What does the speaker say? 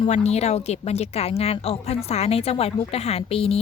วันนี้เราเก็บบรรยากาศงานออกพรรษาในจังหวัดมุกดาหารปีนี้